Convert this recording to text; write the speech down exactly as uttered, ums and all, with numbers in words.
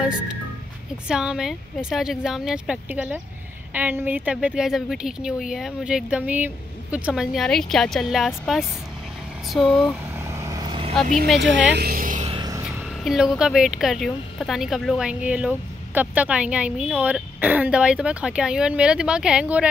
First exam है, वैसे आज एग्ज़ाम नहीं, आज प्रैक्टिकल है। एंड मेरी तबीयत गाइस अभी भी ठीक नहीं हुई है, मुझे एकदम ही कुछ समझ नहीं आ रहा है कि क्या चल रहा है आसपास। सो, अभी मैं जो है इन लोगों का वेट कर रही हूँ, पता नहीं कब लोग आएंगे, ये लोग कब तक आएंगे I mean. और दवाई तो मैं खा के आई हूँ एंड मेरा दिमाग हैंग हो रहा है।